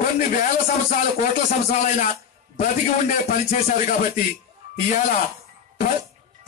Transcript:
కొన్ని వేల సంవత్సరాలు, కోట్ల సంవత్సరాలైనా బ్రతికి ఉండే పని చేశారు. కాబట్టి ఇవాళ.